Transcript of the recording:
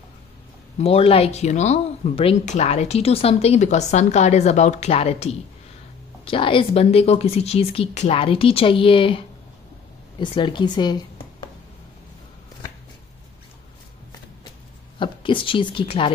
More like, you know, bring clarity to something, because Sun card is about clarity. क्या इस बंदे को किसी चीज़ की क्लैरिटी चाहिए इस लड़की से? अब किस चीज़ की क्लैरिटी?